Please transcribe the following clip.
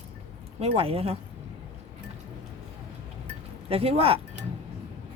ไม่ไหวนะคะ แต่คิดว่า